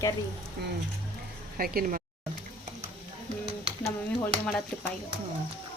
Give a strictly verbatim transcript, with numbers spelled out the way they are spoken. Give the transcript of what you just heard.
ರೀ. ಹ್ಞೂ, ಹಾಕಿನ. ಹ್ಞೂ, ನಮ್ಮ ಮಮ್ಮಿ ಹೋಳಿಗೆ ಮಾಡತ್ರಿಪ್ಪ ಈಗ. ಹ್ಞೂ.